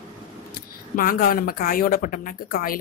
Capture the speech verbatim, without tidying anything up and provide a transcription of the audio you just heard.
மாங்காவை நம்ம காயோட போட்டோம்னாக்க காயில்.